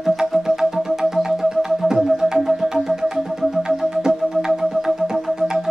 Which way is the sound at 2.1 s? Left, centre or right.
Centre.